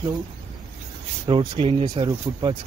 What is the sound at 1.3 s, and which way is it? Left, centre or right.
Speech, right.